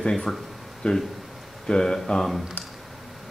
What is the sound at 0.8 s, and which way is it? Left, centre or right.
Speech, centre.